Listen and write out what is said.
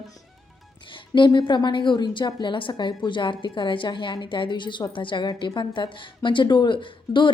नेहमीप्रमाणे गौरींची आपल्याला सकाळी पूजा आरती करायची आहे आणि त्या दिवशी स्वतःच्या गाठी बांधतात, म्हणजे दोरे.